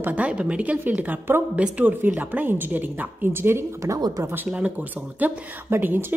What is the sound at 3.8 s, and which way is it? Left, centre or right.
Speech, right.